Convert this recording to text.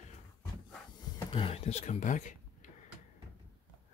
Alright, let's come back.